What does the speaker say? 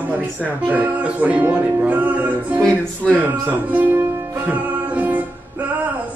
Somebody's soundtrack. That's what he wanted, bro. Queen and Slim something.